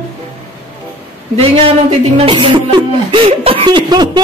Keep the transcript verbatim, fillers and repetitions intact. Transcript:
Hindi nga, nung titingnan ko lang.